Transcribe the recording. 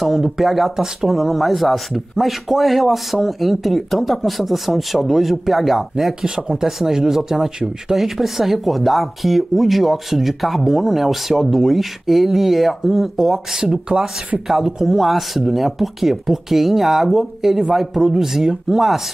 Do pH está se tornando mais ácido. Mas qual é a relação entre tanto a concentração de CO2 e o pH, né? Que isso acontece nas duas alternativas. Então a gente precisa recordar que o dióxido de carbono, né, o CO2, ele é um óxido classificado como ácido, né? Por quê? Porque em água ele vai produzir um ácido.